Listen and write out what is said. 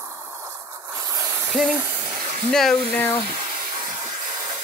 Penny? No, now.